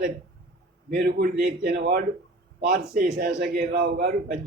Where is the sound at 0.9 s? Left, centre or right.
Right.